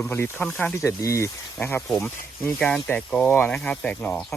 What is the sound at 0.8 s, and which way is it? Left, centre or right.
Speech, left.